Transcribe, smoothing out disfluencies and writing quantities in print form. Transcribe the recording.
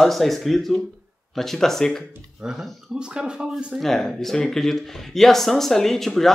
Está escrito na tinta seca. Uhum. Os caras falam isso aí. É, isso eu acredito. E a Sansa ali, tipo, já.